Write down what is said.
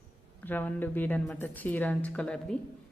Round bead అనమాట, చీర అంచు కలర్ది.